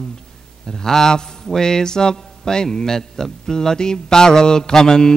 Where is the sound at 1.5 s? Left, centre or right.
Left.